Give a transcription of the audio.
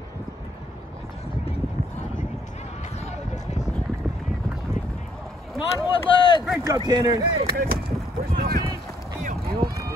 Come on, Woodland! Great job, Tanner.